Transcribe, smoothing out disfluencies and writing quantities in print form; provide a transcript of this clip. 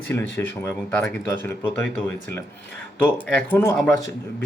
ছিলেন সে সময় এবং তারা কিন্তু আসলে প্রতারিত হয়েছিলেন। তো এখনও আমরা।